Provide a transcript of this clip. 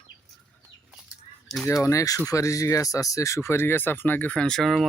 এই যে অনেক সুপারি গাছ আছে, সুপারি গাছ আপনাকে পেনশনের।